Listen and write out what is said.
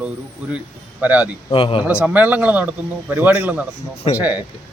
ഒരു പരാതി. നമ്മൾ സമ്മേളനങ്ങൾ നടത്തുന്നു, പരിപാടികൾ നടത്തുന്നു, പക്ഷേ